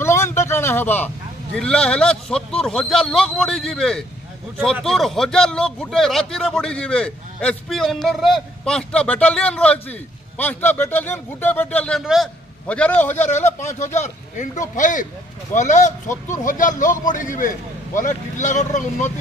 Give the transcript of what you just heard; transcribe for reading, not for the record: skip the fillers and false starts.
ଡେଭଲପମେଣ୍ଟଟା କାଣା ହେବା? ଜିଲ୍ଲା ହେଲେ 70,000 ଲୋକ ବଢ଼ିଯିବେ, 70,000 ଲୋକ ଗୁଟେ ରାତିରେ ବଢ଼ିଯିବେ। ଏସପି ଅଣ୍ଡରରେ ପାଞ୍ଚଟା ବାଟାଲିୟନ ରହିଛି, ପାଞ୍ଚଟା ବାଟାଲିୟନ, ଗୁଟେ ବାଟାଲିୟନରେ ହଜାରେ ହଜାରେ ହେଲେ 5000 ଇଣ୍ଟୁ 5 ବୋଲେ 70,000 ଲୋକ ବଢ଼ିଯିବେ। ବୋଲେ ଟିଟଲାଗଡ଼ର ଉନ୍ନତି।